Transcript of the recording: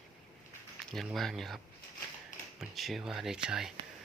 ยังว่างอยู่ครับ มันชื่อว่าเด็กชาย